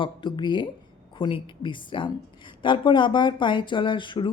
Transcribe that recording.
ভক্তগৃহে ক্ষণিক বিশ্রাম, তারপর আবার পায়ে চলার শুরু।